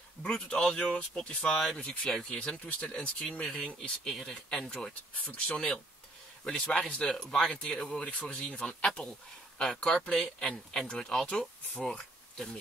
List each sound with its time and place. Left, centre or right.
0.2 s speech: centre
0.7 s a man's voice: left
8.1 s speech: left